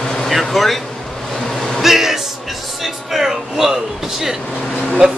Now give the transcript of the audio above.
You recording? This is a 6-barrel. Whoa, shit. A